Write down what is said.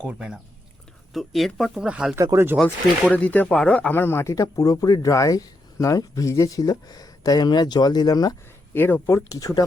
করবে না। তো এরপর তোমরা হালকা করে জল স্প্রে করে দিতে পারো। আমার মাটিটা পুরোপুরি ড্রাই নয়, ভিজে ছিল, তাই আমি আর জল দিলাম না। এর ওপর কিছুটা